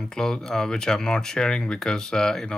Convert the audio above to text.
which I'm not sharing because